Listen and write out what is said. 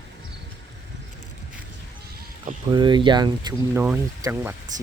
อำเภอยางชุมน้อยจังหวัดศ